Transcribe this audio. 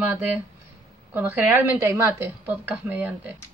Mate. Cuando generalmente hay mate, podcast mediante.